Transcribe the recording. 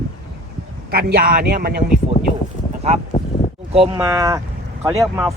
กันยาเนี่ยมันยังมีฝนอยู่นะครับ ลุงกรมมาเขาเรียกมา